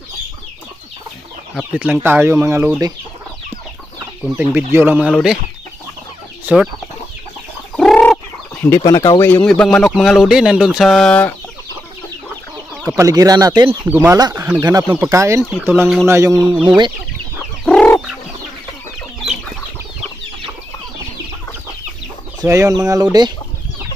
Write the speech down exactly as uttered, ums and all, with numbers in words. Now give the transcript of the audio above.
Update lang tayo mga lodi. Kunting video lang mga lodi. Short. Hindi pa nakauwi yung ibang manok mga lodi. Nandun sa kapaligiran natin. Gumala, naghanap ng pagkain. Ito lang muna yung umuwi. So ayun mga lodi.